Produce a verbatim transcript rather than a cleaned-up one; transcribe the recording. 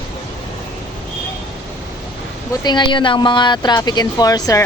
Buti ngayon ang mga traffic enforcer.